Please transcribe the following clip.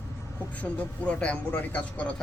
খুব সুন্দর পুরোটা এমব্রয়ডারি কাজ করা।